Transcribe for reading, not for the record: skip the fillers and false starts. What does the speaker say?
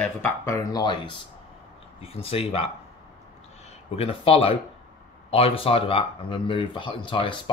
The backbone lies. You can see that. We're going to follow either side of that and remove the entire spine.